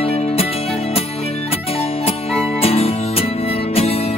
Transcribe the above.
(no speech)